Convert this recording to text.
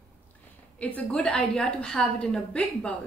It's a good idea to have it in a big bowl.